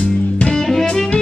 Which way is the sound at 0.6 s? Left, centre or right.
Centre.